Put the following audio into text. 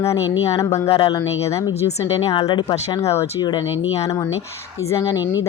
ఎన్ని ఆనం బంగారాలు ఉన్నాయి కదా, మీకు చూస్తుంటేనే ఆల్రెడీ పర్షాన్ కావచ్చు. చూడండి ఎన్ని ఆనం ఉన్నాయి నిజంగానే ఎన్ని.